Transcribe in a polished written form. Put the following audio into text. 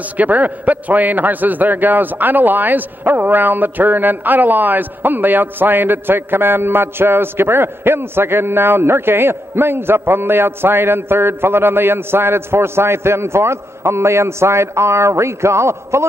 Skipper. Between horses there goes Idolize around the turn, and Idolize on the outside to take command. Macho Skipper in second now. Nurki Mings up on the outside and third, followed on the inside it's Forsyth in fourth. On the inside R Recall, followed.